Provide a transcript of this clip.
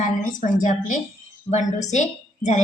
आणणेच म्हणजे आपले बंडोसे झाले.